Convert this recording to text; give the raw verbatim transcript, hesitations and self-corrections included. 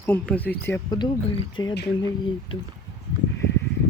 Композиція подобається, я до неї йду.